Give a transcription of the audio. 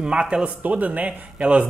Mata elas todas, né? Elas.